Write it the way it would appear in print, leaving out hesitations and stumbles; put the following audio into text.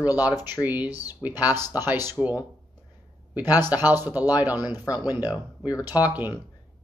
Through a lot of trees. We passed the high school. We passed a house with a light on in the front window. We were talking.